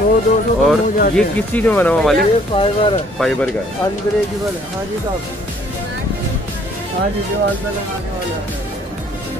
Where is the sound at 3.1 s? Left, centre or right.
Centre.